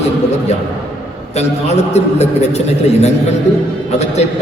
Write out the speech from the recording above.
என்பவர் யார்? தன் காலத்தில் உள்ள பிரச்சனைகளை இனங்கண்டு அவற்றை